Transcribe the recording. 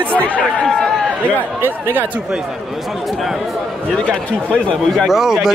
They got 2 plays left, though. It's only 2 downs. Yeah, they got 2 plays left, but we got. Bro, but.